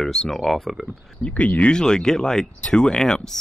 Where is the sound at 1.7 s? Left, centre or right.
Centre.